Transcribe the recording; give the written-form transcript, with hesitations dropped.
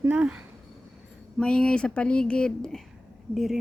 Na. Maingay sa paligid. Di rin.